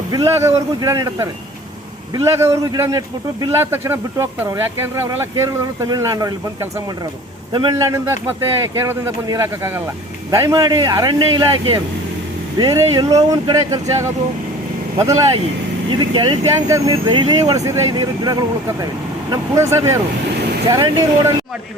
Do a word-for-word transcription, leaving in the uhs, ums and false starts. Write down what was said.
ಬಿಲ್ಲಾಗೋವರೆಗೂ ಗಿಡ ನೆಡ್ತಾರೆ. ಬಿಲ್ಲಾಗೋವರೆಗೂ ಗಿಡ ನೆಟ್ಬಿಟ್ಟು ಬಿಲ್ಲಾದ ತಕ್ಷಣ ಬಿಟ್ಟು ಹೋಗ್ತಾರೆ ಅವ್ರು. ಯಾಕೆಂದ್ರೆ ಅವರೆಲ್ಲ ಕೇರಳದವರು, ತಮಿಳ್ನಾಡವ್ರು ಇಲ್ಲಿ ಬಂದು ಕೆಲಸ ಮಾಡಿರೋದು. ತಮಿಳ್ನಾಡಿಂದ ಮತ್ತೆ ಕೇರಳದಿಂದ ಬಂದು ನೀರು ಹಾಕೋಕ್ಕಾಗಲ್ಲ. ದಯಮಾಡಿ ಅರಣ್ಯ ಇಲಾಖೆಯವರು ಬೇರೆ ಎಲ್ಲೋ ಒಂದು ಕಡೆ ಖರ್ಚಾಗೋದು ಬದಲಾಗಿ ಇದಕ್ಕೆ ಎರಡು ಟ್ಯಾಂಕರ್ ನೀರು ಡೈಲಿ ಒರೆಸಿದ್ರೆ ಈ ನೀರು ಗಿಡಗಳು ಉಳ್ಕೊತವೆ. ನಮ್ಮ ಪುರಸಭೆಯವರು ಚರಂಡಿ ರೋಡಲ್ಲಿ. ಮಾಡ್ತೀವಿ.